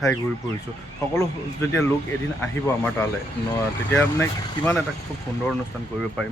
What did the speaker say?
ঠাই ঘূৰি ফুৰিছোঁ। সকলো যেতিয়া লোক এদিন আহিব আমাৰ তালৈ, তেতিয়া মানে কিমান এটা খুব সুন্দৰ অনুষ্ঠান কৰিব পাৰিম।